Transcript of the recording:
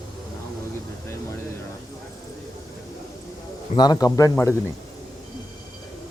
ನಾವು ಹೋಗಿದ್ವಿ, ಟ್ರೈ ಮಾಡಿದ್ವಿ ಅಣ್ಣ. ನಾನು ಕಂಪ್ಲೇಂಟ್ ಮಾಡಿದ್ದೀನಿ.